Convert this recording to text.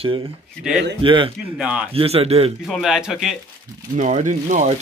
Shit. You did? Really? Yeah. You did not. Yes, I did. You told me that I took it? No, I didn't. No, I